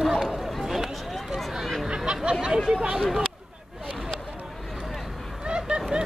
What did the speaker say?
I know she just posted a video. And she probably would. She probably be like, you better go home.